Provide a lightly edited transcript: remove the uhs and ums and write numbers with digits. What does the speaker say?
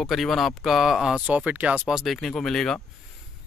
करीबन आपका 100 फीट के आसपास देखने को मिलेगा।